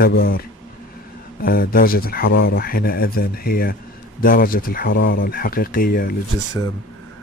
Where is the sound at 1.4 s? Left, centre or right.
Left.